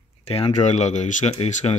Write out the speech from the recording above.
The Android logo is going to